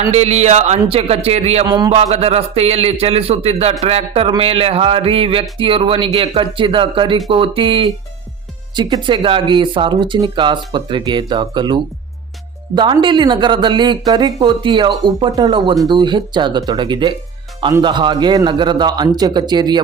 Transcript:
ದಾಂಡೇಲಿಯ ಅಂಚೆ ಕಚೇರಿಯ ಮುಂಭಾಗದ ರಸ್ತೆಯಲ್ಲಿ ಚಲಿಸುತ್ತಿದ್ದ ಟ್ರ್ಯಾಕ್ಟರ್ ಮೇಲೆ ಹಾರಿ ವ್ಯಕ್ತಿಯೋರ್ವನಿಗೆ ಕಚ್ಚಿದ ಕರಿಕೋತಿ ಚಿಕಿತ್ಸೆಗಾಗಿ ಸಾರ್ವಜನಿಕ ಆಸ್ಪತ್ರೆಗೆ ದಾಖಲು. ದಾಂಡೇಲಿ ನಗರದಲ್ಲಿ ಕರಿಕೋತಿಯ ಉಪಟಳವೊಂದು ಹೆಚ್ಚಾಗತೊಡಗಿದೆ. ಅಂದಹಾಗೆ ನಗರದ ಅಂಚೆ ಕಚೇರಿಯ